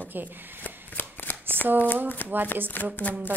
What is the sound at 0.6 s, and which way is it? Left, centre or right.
Shuffling cards, left.